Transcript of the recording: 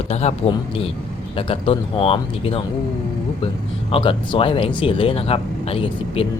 นะครับผมนี่แล้วก็ต้นหอมนี่พี่น้องอู้เบิ่งเอาก็ซอยไว้จั่งซี้เลยนะครับ อันนี้ก็สิเป็น